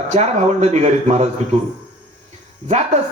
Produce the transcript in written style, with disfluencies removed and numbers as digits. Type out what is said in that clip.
चार भावंड निघालीत महाराज तिथून जात.